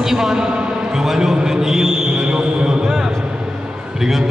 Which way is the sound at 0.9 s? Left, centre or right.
Centre.